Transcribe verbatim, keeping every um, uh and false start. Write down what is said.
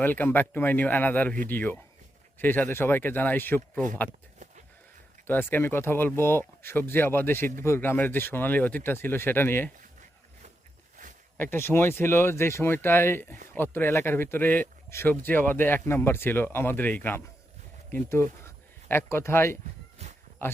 Welcome back to my new another video. সেই সাথে সবাইকে জানাই সুপ্রভাত। তো আজকে আমি কথা বলবো সবজি আবাদে সিদ্ধিপুর গ্রামের যে সোনালী অতীতটা ছিল সেটা নিয়ে। একটা সময় ছিল যে সময়টায় অত্র এলাকার ভিতরে সবজি আবাদে এক নম্বর ছিল আমাদের এই গ্রাম, কিন্তু এক কথায়।